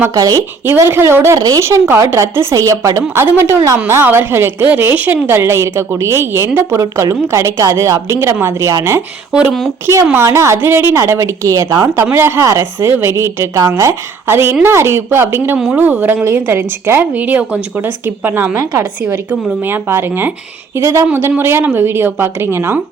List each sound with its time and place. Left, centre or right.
0.1 s speech: right
0.6 s speech: right
1.4 s speech: right
1.6 s speech: right
3.8 s a woman's voice: right
9.8 s a woman's voice: right
18.5 s a woman's voice: right
20.7 s speech: right
21.1 s a woman's voice: right